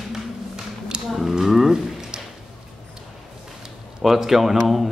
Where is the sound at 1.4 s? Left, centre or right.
Centre.